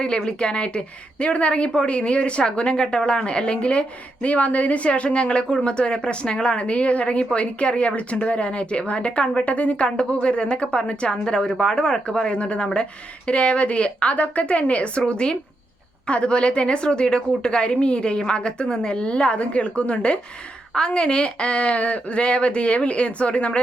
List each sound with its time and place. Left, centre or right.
0.3 s speech: left